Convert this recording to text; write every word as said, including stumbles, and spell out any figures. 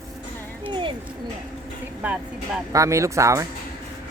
นี่เนี่ยสิบบาทสิบบาท ป้ามีลูกสาวไหม